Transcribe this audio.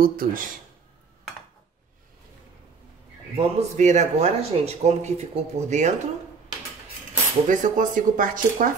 Vamos ver agora, gente, como que ficou por dentro. Vou ver se eu consigo partir com a